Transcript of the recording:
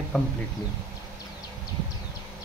Completely.